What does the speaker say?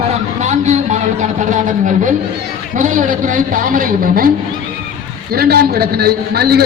தரம் 4 மாணவர்களுக்கான தடதாண்ட நிகழ்வில் முதல் இடத்தினை தாமரை இல்லமும், இரண்டாம் இடத்தினை மல்லிகை.